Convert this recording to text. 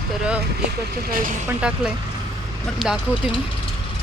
तर इकडच्या साईडने पण टाकलं आहे, मग दाखवते मी.